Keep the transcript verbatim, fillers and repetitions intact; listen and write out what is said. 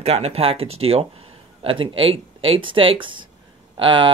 Gotten a package deal. I think eight eight steaks. Uh,